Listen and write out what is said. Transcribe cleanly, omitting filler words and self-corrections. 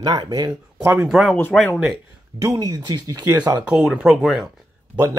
Not, man. Kwame Brown was right on that. Do need to teach these kids how to code and program, but